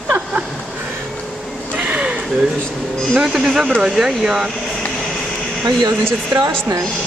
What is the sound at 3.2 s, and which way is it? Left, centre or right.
Speech, centre.